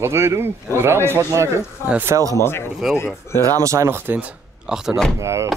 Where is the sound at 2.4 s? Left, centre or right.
Left.